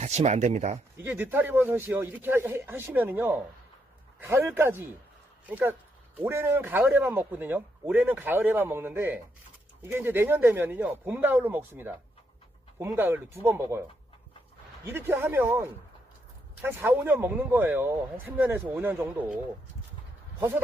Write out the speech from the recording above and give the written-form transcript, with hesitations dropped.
다치면 안 됩니다. 이게 느타리 버섯이요. 이렇게 하시면은요, 가을까지, 그러니까 올해는 가을에만 먹거든요. 올해는 가을에만 먹는데 이게 이제 내년 되면은요, 봄, 가을로 먹습니다. 봄, 가을로 두 번 먹어요. 이렇게 하면 한 4, 5년 먹는 거예요. 한 3년에서 5년 정도. 버섯.